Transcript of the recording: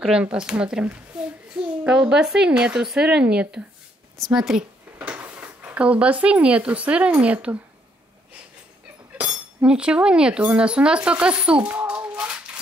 Откроем, посмотрим. Колбасы нету, сыра нету. Смотри. Колбасы нету, сыра нету. Ничего нету у нас. У нас только суп.